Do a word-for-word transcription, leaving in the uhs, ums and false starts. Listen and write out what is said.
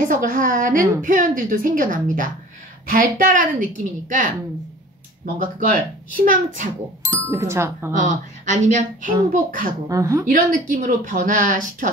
해석을 하는 음. 표현들도 생겨납니다. 밝다라는 느낌이니까 음. 뭔가 그걸 희망차고 그쵸. 어, 아니면 행복하고 어허. 이런 느낌으로 변화시켜.